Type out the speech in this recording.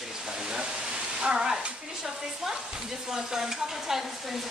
Finish cutting that. Alright, to finish off this one, you just want to throw in a couple of tablespoons of